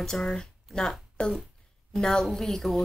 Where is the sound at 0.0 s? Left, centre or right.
Centre.